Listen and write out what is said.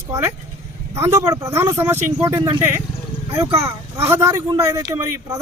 చేసుకోవాలి. దాంతోపాటు ప్రధాన సమస్య ఇంకోటి ఏంటంటే ఆ యొక్క రహదారి గుండా ఏదైతే మరి.